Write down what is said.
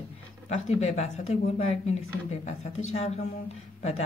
وقتی به وسط گلبرگ می‌رسیم، به وسط چرخمون و در.